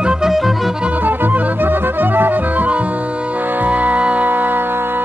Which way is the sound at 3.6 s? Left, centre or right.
Right.